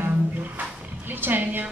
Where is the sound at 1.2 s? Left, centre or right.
Right.